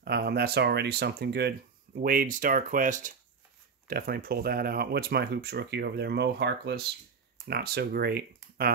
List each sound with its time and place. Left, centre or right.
0.0 s speech: right